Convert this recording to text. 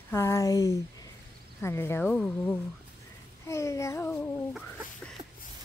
Hi. Hello. Hello.